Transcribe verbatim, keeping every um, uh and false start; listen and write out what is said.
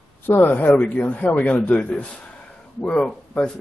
So how do we get, how are we going to do this? Well, basically.